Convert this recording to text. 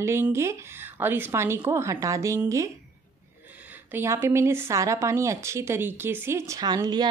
लेंगे और इस पानी को हटा देंगे। तो यहाँ पे मैंने सारा पानी अच्छी तरीके से छान लिया।